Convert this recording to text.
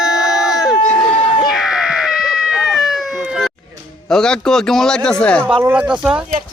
ও কাকু, কেমন লাগতেছে? ভালো লাগতেছে।